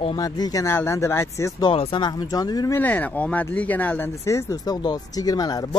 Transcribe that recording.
Omadli kanaldan deb aytsangiz, xudo xohlasa Mahmudjon deb yurmanglar yana. Omadli kanaldan desangiz, do'stlar, xudo xohlasa chegirmalari bor.